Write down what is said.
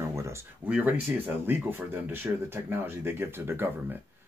With us. We already see it's illegal for them to share the technology they give to the government.